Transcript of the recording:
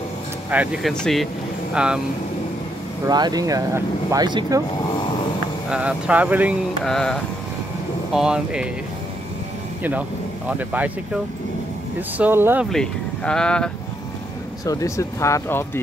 And you can see riding a bicycle, traveling on a bicycle. It's so lovely. So this is part of the